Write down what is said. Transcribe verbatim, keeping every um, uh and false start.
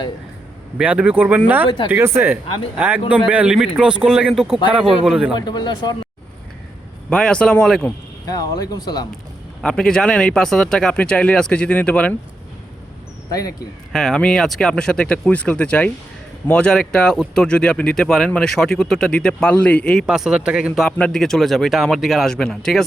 বেয়াদবি করবেন না, নব্বই থাকে। ঠিক আছে? আমি- আমি কোনো বেয়াদবি একদম লিমিট ক্রস করলে কিন্তু খুব খারাপ হবে বলে দিলাম। মোবাইল টোবাইল সব। ভাই আসসালামু আলাইকুম। হ্যাঁ, ওয়ালাইকুম সালাম। আপনি কি জানেন এই পাঁচ হাজার টাকা আপনি চাইলে আজকে জিতে নিতে পারেন? তাই নাকি? হ্যাঁ, আমি আজকে আপনার সাথে একটা কুইজ খেলতে চাই। মজার একটা উত্তর যদি আপনি দিতে পারেন, মানে সঠিক উত্তরটা দিতে পারলেই এই পাঁচ হাজার টাকা কিন্তু আপনার দিকে চলে যাবে, এটা আমার দিকে আর আসবে না, ঠিক আছে?